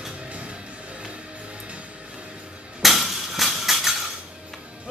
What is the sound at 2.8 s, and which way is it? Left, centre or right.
Music, centre.